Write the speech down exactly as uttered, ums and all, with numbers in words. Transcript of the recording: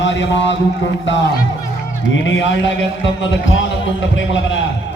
കാര്യമാകുന്നുണ്ട്. ഇനി അഴകെത്തുന്നത് കാണുന്നുണ്ട് പ്രിയമുള്ളവര്.